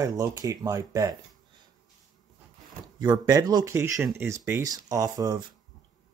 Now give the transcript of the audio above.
I locate my bed? Your bed location is based off of